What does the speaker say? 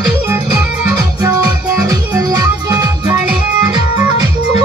तेरे चौधरी लागे।